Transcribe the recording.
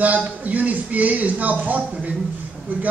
That UNFPA is now partnering with.